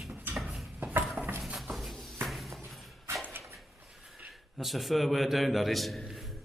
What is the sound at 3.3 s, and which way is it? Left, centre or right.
Dog, right.